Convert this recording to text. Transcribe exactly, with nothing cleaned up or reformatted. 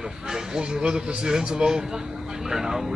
Von großen Schritte bis hier hinzulaufen. Keine Ahnung.